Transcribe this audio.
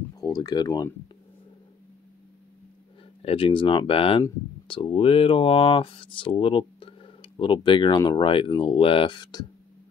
Pulled a good one. Edging's not bad. It's a little off. It's a little bigger on the right than the left.